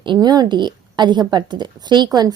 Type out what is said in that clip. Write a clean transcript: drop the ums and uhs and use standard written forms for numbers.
Immunity அதிகப்படுத்துது. Frequent.